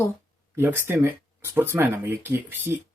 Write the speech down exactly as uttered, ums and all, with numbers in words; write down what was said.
Як з тими спортсменами, які всі.